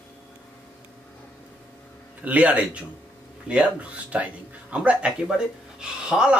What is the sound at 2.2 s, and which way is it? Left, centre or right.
Speech, centre.